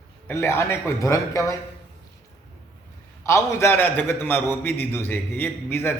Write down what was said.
એટલે આને કોઈ ધર્મ કહેવાય? આવું ઝાડ આ જગતમાં રોપી દીધું છે કે એક બીજા.